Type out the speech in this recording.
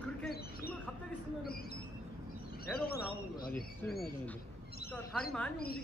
그렇게 힘을 갑자기 쓰면은 에러가 나오는 거예요. 아니, 스윙해야 되는데. 그러니까 다리 많이 움직.